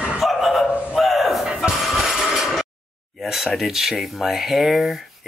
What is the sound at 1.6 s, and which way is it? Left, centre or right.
Music, centre.